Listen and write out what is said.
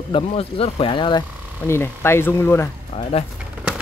Đấm rất khỏe nha đây. Các nhìn này, tay rung luôn này. Đấy, đây.